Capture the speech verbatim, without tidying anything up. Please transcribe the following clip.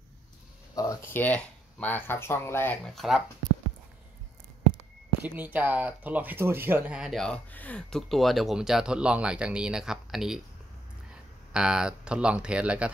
โอเค มาครับช่องแรกนะครับ คลิปนี้จะทดลองแค่ตัวเดียวนะฮะ เดี๋ยวทุกตัวเดี๋ยวผมจะทดลองหลังจากนี้นะครับ อันนี้ อ่าทดลอง test แล้วก็